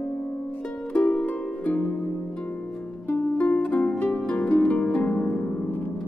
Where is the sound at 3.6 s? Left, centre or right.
Left.